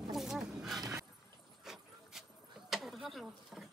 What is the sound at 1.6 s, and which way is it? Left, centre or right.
Vehicle, centre.